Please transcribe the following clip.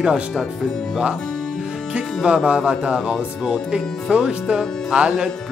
Wieder stattfinden, wa? Kicken wir mal, was daraus wird. Ich fürchte, alles.